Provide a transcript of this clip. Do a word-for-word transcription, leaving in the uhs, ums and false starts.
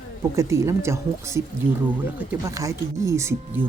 ปกติแล้วมันจะ หกสิบ ยูโร แล้วก็จะมาขายที่ ยี่สิบ ยู